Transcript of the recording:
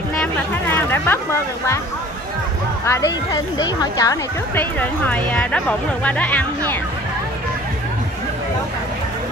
Nam và Thái Lan để bớt mưa rồi qua. Và đi hội chợ này trước đi rồi hồi đói bụng rồi qua đó ăn nha.